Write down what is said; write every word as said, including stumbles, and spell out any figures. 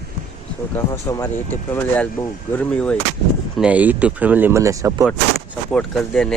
શું કહો છો મારી યુટ્યુબ ફેમિલી? આજ બહુ ગરમી હોય ને યુટ્યુબ ફેમિલી મને સપોર્ટ સપોર્ટ કરી દે ને.